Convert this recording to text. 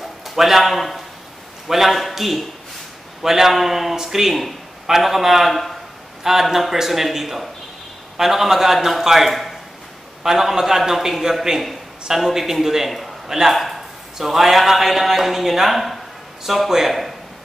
Walang key, walang screen. Paano ka mag-add ng personnel dito? Paano ka mag-add ng card? Paano ka mag-add ng fingerprint? Saan mo pipindutin? Wala. So, kaya kakailanganin ninyo ng software.